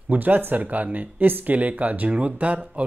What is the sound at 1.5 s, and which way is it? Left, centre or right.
Speech, right.